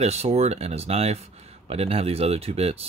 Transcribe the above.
His sword and his knife, but I didn't have these other two bits.